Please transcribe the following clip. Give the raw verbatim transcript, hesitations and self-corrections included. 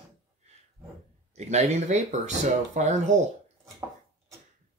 Igniting the vapor, so fire and hole.